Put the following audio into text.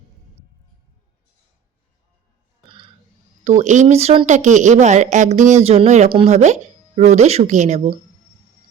তো এই মিশ্রণটাকে এবার একদিনের জন্য এরকমভাবে রোদে শুকিয়ে নেব।